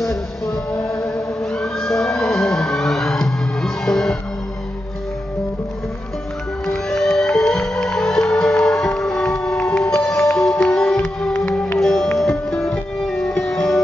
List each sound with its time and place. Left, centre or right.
0.0 s music: centre
1.6 s emergency vehicle: centre
6.7 s music: centre
11.3 s music: left
11.8 s music: centre